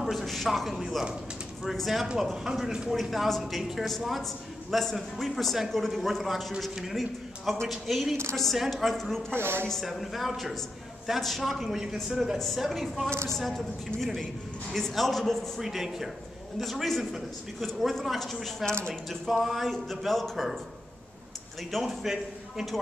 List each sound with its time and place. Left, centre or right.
0.0 s a man's voice: centre
9.3 s speech: right
9.7 s a man's voice: centre
11.6 s a man's voice: centre
13.1 s a woman's voice: right
13.4 s a man's voice: centre
15.6 s a man's voice: centre
21.6 s a man's voice: centre